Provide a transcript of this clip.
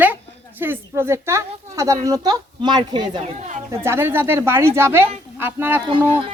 সেই প্রজেক্টটা সাধারণত মার খেয়ে যাবে। তো যাদের যাদের বাড়ি যাবে, আপনারা কোনো